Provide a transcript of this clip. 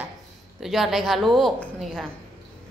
สุดยอดเลยค่ะลูกนี่ค่ะ